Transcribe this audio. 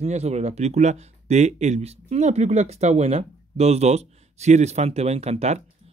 Sobre la película de Elvis. Una película que está buena, 2-2. Si eres fan te va a encantar.